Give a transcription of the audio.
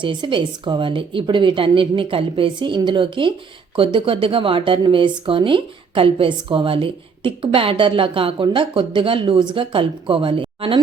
చేసి వేసుకోవాలి. ఇప్పుడు వీటన్నిటిని కలిపేసి ఇందులోకి కొద్ది కొద్దిగా వాటర్ని వేసుకొని కలిపేసుకోవాలి. థిక్ బ్యాటర్లా కాకుండా కొద్దిగా లూజ్గా కలుపుకోవాలి. మనం.